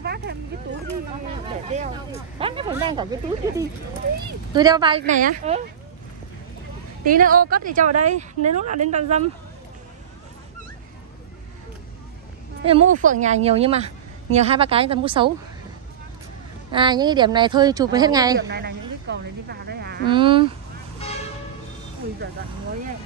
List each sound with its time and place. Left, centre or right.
0.0 s dog: right
2.3 s a woman's voice: centre
7.1 s a woman's voice: right
12.6 s a woman's voice: right
16.7 s speech: centre
18.4 s speech: right
20.1 s speech: centre